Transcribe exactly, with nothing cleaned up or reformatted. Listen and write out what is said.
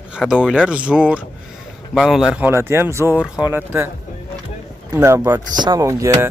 Ходовойlar zo'r, balonlar holati ham zo'r holatda. Navbat salonga.